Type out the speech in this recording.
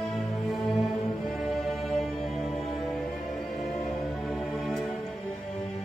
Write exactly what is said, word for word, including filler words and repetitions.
(no speech)